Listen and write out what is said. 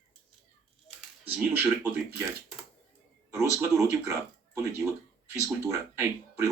Зміну шири 1, 5. Розклад уроків крап. Понеділок. Фізкультура. А.